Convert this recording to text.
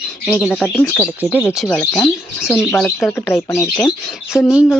எனக்கு இந்த கட்டிங்ஸ் கிடச்சிது, வச்சு வளர்த்தேன். ஸோ வளர்க்குறதுக்கு ட்ரை பண்ணியிருக்கேன். ஸோ நீங்களும்.